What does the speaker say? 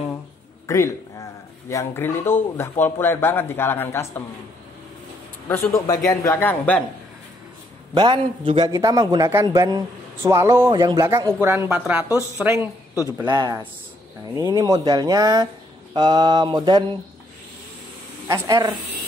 Grill. Nah, yang grill itu udah populer banget di kalangan custom. Terus untuk bagian belakang ban juga kita menggunakan ban Swallow yang belakang ukuran 400 ring 17. Nah, ini modelnya modern SR.